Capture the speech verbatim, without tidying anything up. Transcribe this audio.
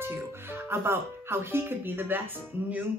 To about how he could be the best new